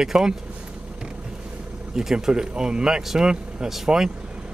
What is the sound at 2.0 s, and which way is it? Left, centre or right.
Speech, centre.